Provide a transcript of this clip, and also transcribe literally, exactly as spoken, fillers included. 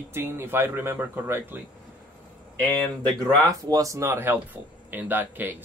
If I remember correctly. And the graph was not helpful in that case.